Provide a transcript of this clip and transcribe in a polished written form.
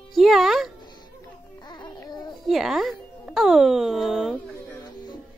Yeah. Yeah. Oh.